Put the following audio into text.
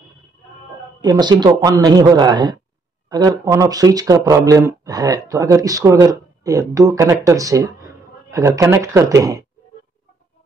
ये मशीन तो ऑन नहीं हो रहा है। अगर on off switch का प्रॉब्लम है तो अगर इसको अगर दो कनेक्टर से अगर कनेक्ट करते हैं।